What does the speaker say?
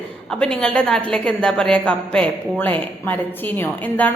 അപ്പം നിങ്ങളുടെ നാട്ടിലേക്ക് എന്താ പറയുക? കപ്പേ, പൂളെ, മരച്ചീനിയോ എന്താണ്?